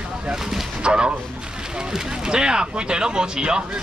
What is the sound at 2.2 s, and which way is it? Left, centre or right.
Speech, right.